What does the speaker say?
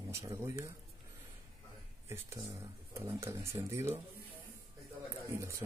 Famosa argolla, esta palanca de encendido y la zona.